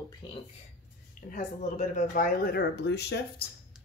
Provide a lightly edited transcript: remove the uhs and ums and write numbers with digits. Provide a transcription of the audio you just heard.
Pink. It has a little bit of a violet or a blue shift.